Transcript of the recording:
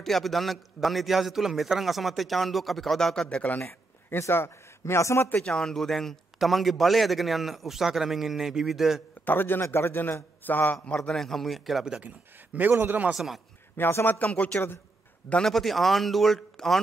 අපි දන්න ඉතිහාසය තුල මෙතරම් අසමත් වෙච්ච ආණ්ඩුවක් අපි කවදාකවත් දැකලා නැහැ. ඒ නිසා මේ අසමත් වෙච්ච ආණ්ඩුව දැන් තමන්ගේ බලය ඇදගෙන යන්න උත්සාහ කරමින් ඉන්නේ විවිධ තර්ජන, ගර්ජන සහ මර්දනයන් හමුවේ කියලා අපි දකිනවා. මේගොල්ලෝ හොඳටම අසමත්. මේ අසමත්කම් කොච්චරද? ධනපති ආණ්ඩුව.